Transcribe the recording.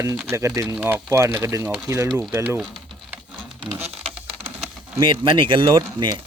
แล้วก็ดึงออก ป้อนแล้วก็ดึงออกทีละลูกละลูก เม็ดมันนี่ก็ลดนี่